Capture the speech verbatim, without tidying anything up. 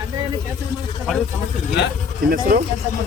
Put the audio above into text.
ನಿಮ್ಮ ಹೆಸರು?